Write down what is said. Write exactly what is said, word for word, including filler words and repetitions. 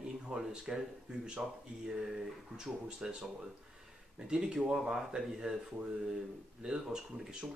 Indholdet skal bygges op i øh, Kulturhovedstadsåret. Men det vi gjorde var, da vi havde fået lavet vores kommunikation.